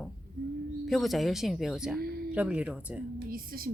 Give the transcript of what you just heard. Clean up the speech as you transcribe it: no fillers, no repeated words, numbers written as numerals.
배우자, 열심히 배우자. 러블리 로즈. 있으신.